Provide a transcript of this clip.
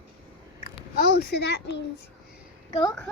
Oh, so that means go.